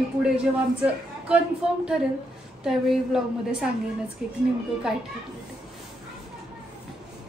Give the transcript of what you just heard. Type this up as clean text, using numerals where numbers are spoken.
पुढे जेव्हा आमचं कन्फर्म ठरेल त्यावेळी ब्लॉगमध्ये सांगेनच की नेमकं काय ठरलं ते.